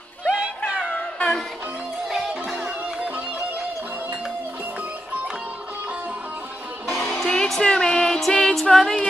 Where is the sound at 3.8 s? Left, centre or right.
Right.